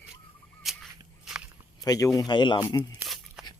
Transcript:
พยุงไหหลำ